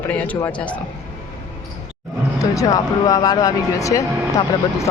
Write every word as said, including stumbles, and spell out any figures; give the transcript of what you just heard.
આપણે અહીંયા જોવા જશું. તો જો, આપણું આ વારો આવી ગયો છે, તો આપણે બધું.